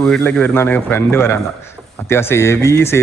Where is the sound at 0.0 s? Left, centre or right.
Centre.